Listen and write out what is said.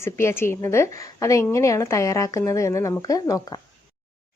റെസിപ്പിയാണ് ചെയ്യുന്നത്. അതെങ്ങനെയാണ് തയ്യാറാക്കുന്നത് എന്ന് നമുക്ക് നോക്കാം.